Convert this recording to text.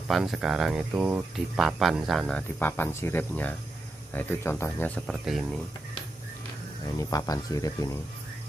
Papan sekarang itu di papan sana, di papan siripnya. Nah, itu contohnya seperti ini. Nah, ini papan sirip ini.